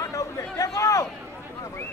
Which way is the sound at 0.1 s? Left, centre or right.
Left.